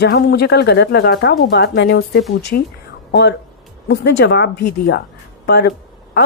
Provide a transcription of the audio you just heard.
जहाँ वो मुझे कल गलत लगा था वो बात मैंने उससे पूछी और उसने जवाब भी दिया, पर।